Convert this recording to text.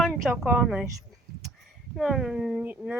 Csak na és. Na,